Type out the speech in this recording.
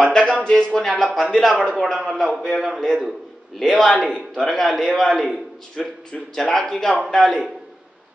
బద్ధకం చేసుకొని అట్లా పందిలా పడుకోవడం వల్ల ఉపయోగం లేదు. లేవాలి, త్వరగా లేవాలి, చలాకీగా ఉండాలి.